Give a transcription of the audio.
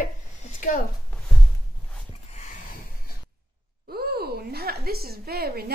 Let's go. Ooh, this is very nice.